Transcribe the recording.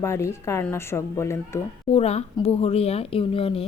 বাড়ি কার না শখ বলেন তো? পুরা বহুরিয়া ইউনিয়নে।